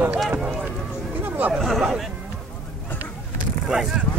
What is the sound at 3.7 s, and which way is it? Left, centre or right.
Speech, centre.